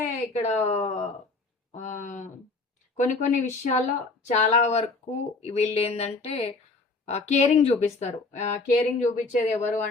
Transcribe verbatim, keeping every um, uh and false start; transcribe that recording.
ఇక్కడ కొన్ని కొన్ని విషయాల్లో చాలా వరకు వీళ్ళు ఏంటంటే కేరింగ్ చూపిస్తారు. కేరింగ్ చూపించేది ఎవరు?